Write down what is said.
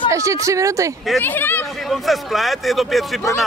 Ještě 3 minuty. 5-3, on se splet, je to 5-3 pro nás.